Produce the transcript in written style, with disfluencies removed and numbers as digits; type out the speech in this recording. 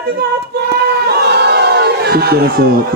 सुंदर असं.